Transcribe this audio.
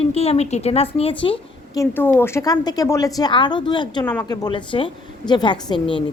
দিনকেই আমি টিটেনাস নিয়েছি, কিন্তু সেখান থেকে বলেছে, আরও দু একজন আমাকে বলেছে যে ভ্যাকসিন নিয়ে নিতে।